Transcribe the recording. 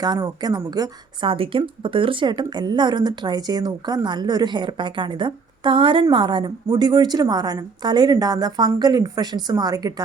ഒക്കെ നമുക്ക് സാധിക്കും. അപ്പോൾ തീർച്ചയായിട്ടും എല്ലാവരും ഒന്ന് ട്രൈ ചെയ്ത് നോക്കുക. നല്ലൊരു ഹെയർ പാക്കാണിത്. താരൻ മാറാനും മുടികൊഴിച്ചിൽ മാറാനും തലയിലുണ്ടാകുന്ന ഫംഗൽ ഇൻഫെക്ഷൻസ് മാറിക്കിട്ടാനും.